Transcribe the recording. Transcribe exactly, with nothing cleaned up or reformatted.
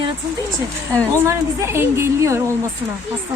Yaratıldığı için Evet. onların bize engelliyor olmasına,